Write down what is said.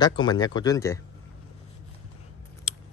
Đất của mình nha cô chú anh chị.